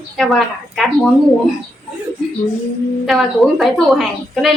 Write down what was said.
แต่ว่าก็กัดหัวงู แต่ว่าก็บ่มีไผโทรให้ก็เลย